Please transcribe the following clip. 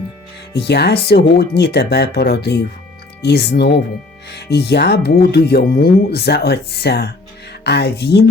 я сьогодні тебе породив». І знову: «Я буду йому за отця, а він